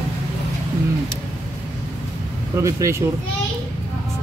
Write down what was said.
Pero may pressure.